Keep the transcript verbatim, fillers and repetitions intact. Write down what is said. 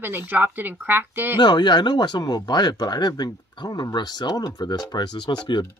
And they dropped it and cracked it. No, yeah, I know why someone will buy it, but I didn't think, I don't remember us selling them for this price. This must be a